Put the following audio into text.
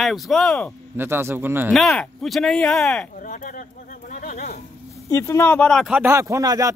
है उसको? नेता सबको नहीं है ना, कुछ नहीं है। इतना बड़ा खड्डा खोना जाता।